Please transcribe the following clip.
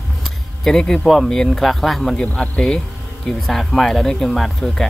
ចឹងនេះគឺព័ត៌មានខ្លះៗមិនជាអត់ទេជាភាសាខ្មែរ។ ឥឡូវនេះខ្ញុំបាទធ្វើការ